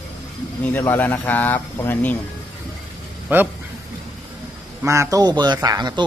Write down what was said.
นี่เรียบร้อยแล้วนะครับคอมแฮนนิ่ง ปึ๊บ มาตู้เบอร์3กับตู้